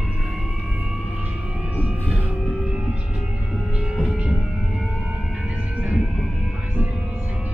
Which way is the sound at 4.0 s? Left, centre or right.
Centre.